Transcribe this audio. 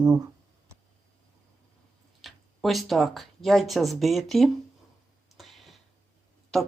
Ось так, яйця збиті.